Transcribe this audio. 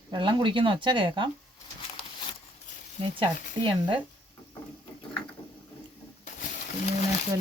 വെള്ളം കുടിക്കുന്ന ഒച്ച കേൾക്കാം. പിന്നെ ചട്ടിയുണ്ട്. പിന്നെ ഇതിനകത്ത്.